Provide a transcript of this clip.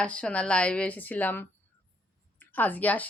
সোনা লাইভে এসেছিলাম, আজকে।